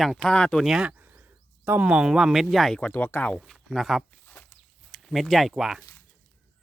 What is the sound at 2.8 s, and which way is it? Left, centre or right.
Speech, left.